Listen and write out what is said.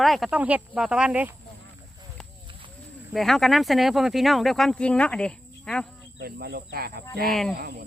ได้ก็ต้องเฮ็ดบ่าวตะวันเด้ เดี๋ยวเฮาก็นำเสนอพ่อแม่พี่น้องด้วยความจริงเนาะเด้เอา เพิ่นมาลกกาครับ แม่น เนาะ